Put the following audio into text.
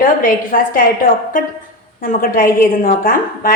Breakfast ആയിട്ടോ ഒക്കെ നമുക്ക് ട്രൈ ചെയ്ത് നോക്കാം.